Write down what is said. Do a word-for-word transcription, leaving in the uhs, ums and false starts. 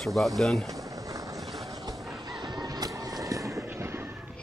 We're about done.